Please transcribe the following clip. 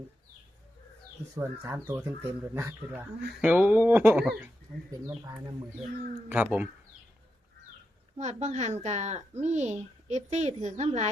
มีส่วนสามตัวเต็มๆเลยนะ คิดว่า โอ้ มันเป็นวันพระนำมื้อเฮ็ด ครับผม งวดบางหันก็มีเอฟซีถืกนำหลาย